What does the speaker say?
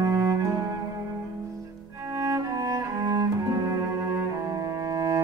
(no speech)